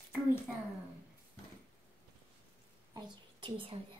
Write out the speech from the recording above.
Gooey thumb. I give you two thumbs up.